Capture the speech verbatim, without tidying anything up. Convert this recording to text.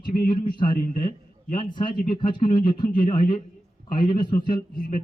iki bin yirmi üç tarihinde, yani sadece birkaç gün önce Tunceli Aile, Aile ve Sosyal Hizmet